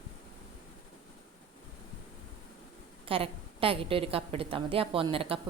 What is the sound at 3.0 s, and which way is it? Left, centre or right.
Speech, right.